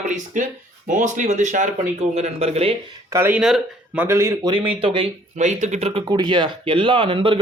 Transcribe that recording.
ஃபேமிலிஸ்க்கு mostly வந்து share பண்ணிக்கோங்க நண்பர்களே. கலைஞர் மகளிர் உரிமை தொகை வைத்துக்கிட்டு இருக்கக்கூடிய எல்லா நண்பர்கள்.